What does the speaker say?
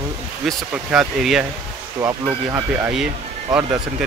विश्व प्रख्यात एरिया है। तो आप लोग यहाँ पे आइए और दर्शन करिए।